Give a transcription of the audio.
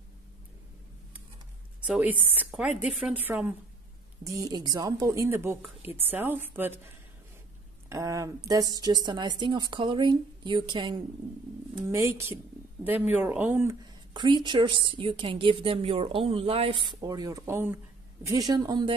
So it's quite different from the example in the book itself, but that's just a nice thing of coloring. You can make them your own creatures, you can give them your own life or your own vision on them.